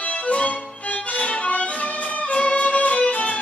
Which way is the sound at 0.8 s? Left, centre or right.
Left.